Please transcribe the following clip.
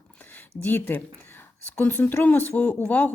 Діти, сконцентруємо свою увагу.